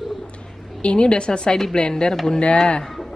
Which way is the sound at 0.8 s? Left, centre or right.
Left.